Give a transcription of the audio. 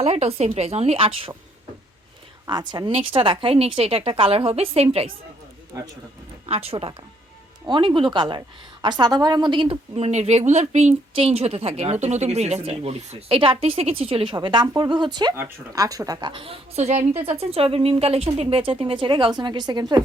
Colour, এটাও same price, only 800। আচ্ছা, নেক্সটটা দেখাই। নেক্সট এটা একটা কালার হবে, সেম প্রাইস। 800 টাকা। 800 টাকা। অনেকগুলো কালার। আর সাদাবাহারের মধ্যে কিন্তু মানে regular print change হতে থাকে, নতুন নতুন প্রিন্ট আছে। এটা 38 থেকে 46 হবে, দাম পড়বে হচ্ছে 800 টাকা। 800 টাকা। সো যারা নিতে চাচ্ছেন চলবেন মিম collection, 3/4 3/4, Gausia market, second floor.